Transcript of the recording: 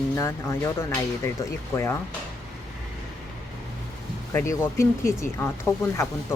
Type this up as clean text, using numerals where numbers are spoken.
있는 요런 아이들도 있고요. 그리고 빈티지 토분 화분도.